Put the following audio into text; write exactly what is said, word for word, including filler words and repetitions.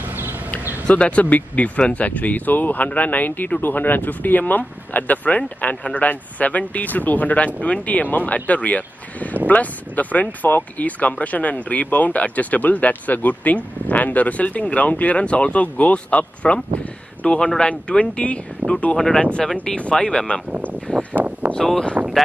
So that's a big difference actually. So hundred ninety to two hundred fifty millimeters at the front and hundred seventy to two hundred twenty millimeters at the rear. Plus the front fork is compression and rebound adjustable. That's a good thing. And the resulting ground clearance also goes up from two hundred twenty to two hundred seventy-five millimeters. So that